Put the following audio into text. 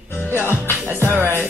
Yeah, that's alright.